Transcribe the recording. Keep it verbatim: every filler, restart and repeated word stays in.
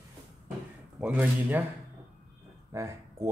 Mọi người nhìn nhá. Này,